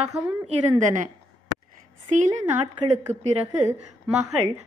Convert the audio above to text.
இருந்தன. சில நாட்களுக்கு பிறகு மகள்